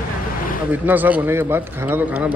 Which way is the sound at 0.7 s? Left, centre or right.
Centre.